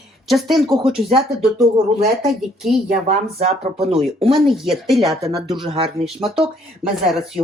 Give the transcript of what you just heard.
Частинку хочу взяти до того рулета, який я вам запропоную. У мене є телятина, дуже гарний шматок. Ми зараз його